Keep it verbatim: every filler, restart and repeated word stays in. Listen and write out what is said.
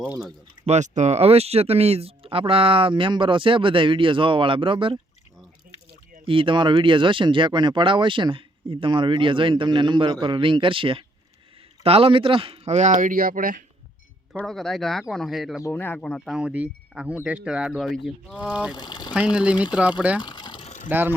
ભાવનગર. બસ, તો અવશ્ય તમે આપણા મેમ્બરો છે બધા વિડીયો જોવાવાળા, બરોબર? એ તમારો વિડીયો જોશે ને, જે કોઈને પડાવો હશે ને એ તમારો વિડીયો જોઈને તમને નંબર પર રિંગ કરશે. તો હાલો મિત્રો, હવે આ વિડીયો આપણે થોડોક જ આગળ હાંકવાનો છે, એટલે બહુ નહીં હાંકવાનો. ત્યાં સુધી આ હું ટેસ્ટર આડું આવી ગયું. ફાઇનલી મિત્રો, આપણે ડારમાં.